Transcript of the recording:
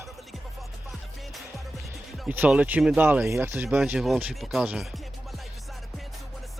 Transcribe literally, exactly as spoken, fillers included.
I co, lecimy dalej. Jak coś będzie, włączę i pokażę.